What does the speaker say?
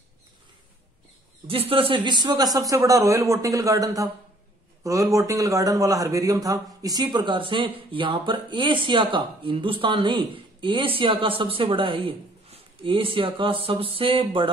जिस तरह से विश्व का सबसे बड़ा royal botanical garden था, royal botanical garden वाला हर्बेरियम था, इसी प्रकार से यहां पर एशिया का, हिंदुस्तान नहीं, एशिया का सबसे बड़ा है ये, एशिया का सबसे